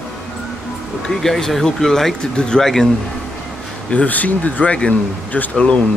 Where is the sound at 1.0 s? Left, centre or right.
Centre.